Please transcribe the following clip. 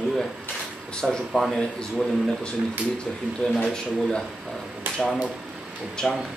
Vsak župan je izvoljen v neposrednih volitvah in to je najvišja volja občanov, občank.